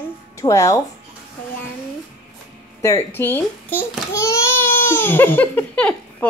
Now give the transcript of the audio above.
12, 13, 15.